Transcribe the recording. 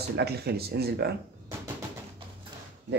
الأكل خلص، انزل بقى. ده.